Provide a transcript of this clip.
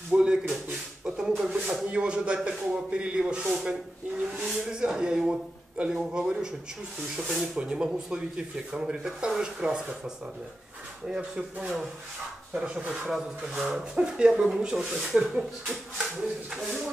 Более крепкую. Потому как бы от нее ожидать такого перелива шелка и нельзя. Я его Олегу говорю, что чувствую, что-то не то, не могу словить эффект. Он говорит, так там же ж краска фасадная. Ну, я все понял. Хорошо, хоть сразу сказал. Я бы мучился, короче. Слышишь,